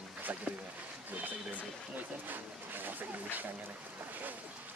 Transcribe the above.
សាច់រឿងយកសាច់រឿងទៀត មួយសិន សាច់រឿងឆ្ងាញ់ហ្នឹង។